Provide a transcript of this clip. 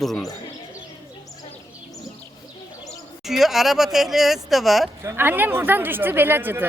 Durumda. Araba tehlikesi de var. Annem buradan düştü, beli acıdı.